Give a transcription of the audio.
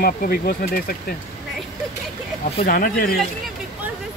हम आपको big boss में देख सकते हैं? नहीं। आपको जाना चाहिए। Big boss.